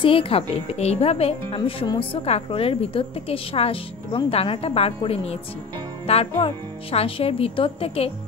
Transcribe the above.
চেয়ে খাবে। এইভাবে আমি সমস্ত কাঁকরোলের ভিতর থেকে শাঁস এবং দানাটা বার করে নিয়েছি। তারপর শাঁসের ভিতর থেকে